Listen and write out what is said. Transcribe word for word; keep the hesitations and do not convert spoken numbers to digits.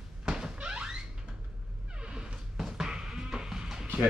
Okay.